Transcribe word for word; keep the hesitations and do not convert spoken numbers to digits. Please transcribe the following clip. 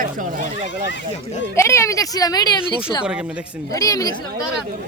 এডি আমি দেখছিলাম, এডি আমি দেখছিলাম। করে কেমনে দেখছেন? এডি আমি দেখছিলাম, দাঁড়ান।